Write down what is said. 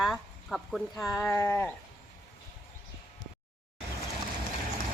ขอบคุณค่ะ